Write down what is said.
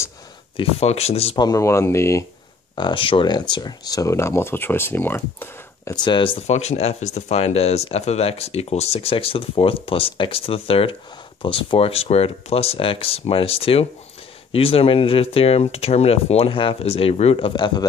The function, this is problem number one on the short answer, so not multiple choice anymore. It says the function f is defined as f of x equals 6x to the fourth plus x to the third plus 4x squared plus x minus 2. Use the remainder theorem, determine if 1/2 is a root of f of